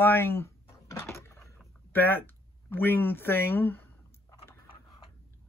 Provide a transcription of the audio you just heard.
Flying bat wing thing.